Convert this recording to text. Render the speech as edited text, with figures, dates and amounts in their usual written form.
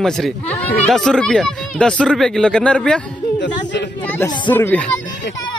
मछली 10 रुपया, 10 रुपया किलो। कितना रुपया? 10 रुपया।